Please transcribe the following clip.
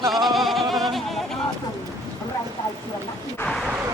ꞌnọ.